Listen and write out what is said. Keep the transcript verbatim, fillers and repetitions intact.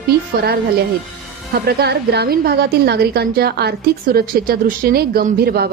फरार झाले आहेत. हा प्रकार ग्रामीण भागातील नागरिकांच्या आर्थिक सुरक्षेच्या दृष्टीने गंभीर बाब.